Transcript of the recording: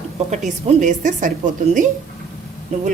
1 tea spoon వేస్తే సరిపోతుంది. నువ్వులు.